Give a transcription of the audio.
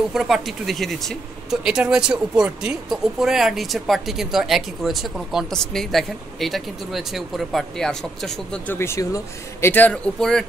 উপরের পার্টটি একটু দেখিয়ে দিচ্ছি। তো এটা রয়েছে উপরটি, তো উপরে আর নিচের পার্টটি কিন্তু একই করেছে, কোনো কন্ট্রাস্ট নেই। দেখেন এইটা কিন্তু রয়েছে উপরের পার্টটি, আর সবচেয়ে সৌন্দর্য বেশি হলো এটার উপরের।